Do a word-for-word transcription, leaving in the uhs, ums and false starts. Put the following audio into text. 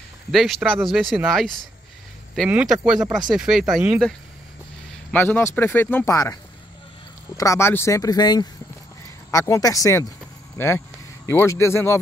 De estradas vecinais. Tem muita coisa para ser feita ainda, mas o nosso prefeito não para. O trabalho sempre vem acontecendo, né? E hoje, dezenove.